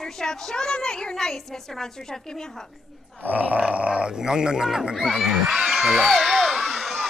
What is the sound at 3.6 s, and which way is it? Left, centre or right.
Speech, right.